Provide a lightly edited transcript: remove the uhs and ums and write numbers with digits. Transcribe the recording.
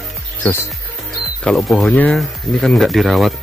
Jos. Kalau pohonnya ini kan nggak dirawat.